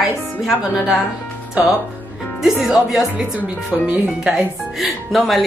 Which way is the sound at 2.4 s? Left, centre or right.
Centre.